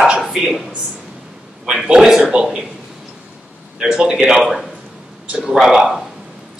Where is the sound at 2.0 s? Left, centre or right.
Centre.